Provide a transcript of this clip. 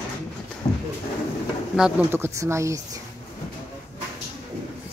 Вот. На одном только цена есть.